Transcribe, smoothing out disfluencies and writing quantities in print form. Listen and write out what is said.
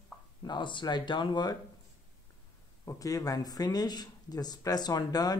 Now slide downward. Okay, when finished, just press on done.